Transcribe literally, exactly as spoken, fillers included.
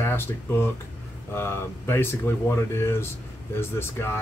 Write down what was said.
Fantastic book. Uh, basically what it is, is this guy.